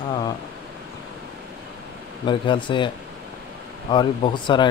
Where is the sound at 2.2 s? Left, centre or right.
Centre.